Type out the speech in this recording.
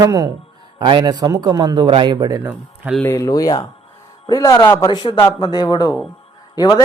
ఆయన సముఖమందు వ్రాయబడెను. హల్లెలూయా. ప్రియులారా, పరిశుద్ధాత్మ దేవుడు ఈ ఉదయ